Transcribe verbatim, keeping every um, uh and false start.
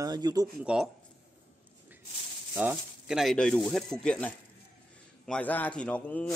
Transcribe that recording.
YouTube cũng có. Đó, cái này đầy đủ hết phụ kiện này. Ngoài ra thì nó cũng.